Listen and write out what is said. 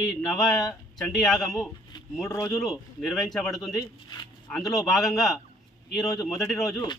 ఈ నవ చండీయాగము 3 రోజులు నిర్వహించబడుతుంది. అందులో భాగంగా ఈరోజు మొదటి రోజు.